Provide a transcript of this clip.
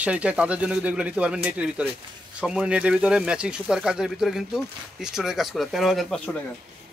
শাড়ি চাই তাদের জন্য কিন্তু এগুলো নিতে পারবেন নেটের ভিতরে, সম্পূর্ণ নেটের ভিতরে ম্যাচিং সুতার কাজের ভিতরে কিন্তু স্টোনের কাজ করা, 13,500 টাকা।